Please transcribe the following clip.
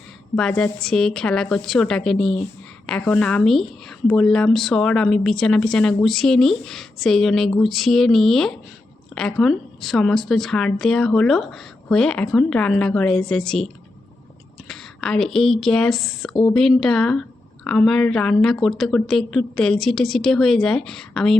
বাজাচ্ছে, খেলা করছে ওটাকে নিয়ে। এখন আমি বললাম সর, আমি বিছানা ফিছানা গুছিয়ে নিই, সেই জন্যে গুছিয়ে নিয়ে এখন সমস্ত ঝাঁট দেওয়া হলো, হয়ে এখন রান্নাঘরে এসেছি। আর এই গ্যাস ওভেনটা আমার রান্না করতে করতে একটু তেল ছিটে ছিটে হয়ে যায়। আমি।